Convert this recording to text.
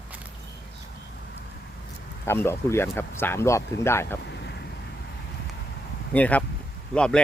ทำดอกทุเรียนครับ3 รอบถึงได้ครับ นี่ครับ รอบแรก